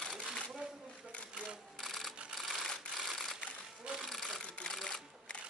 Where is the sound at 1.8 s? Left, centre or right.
Centre.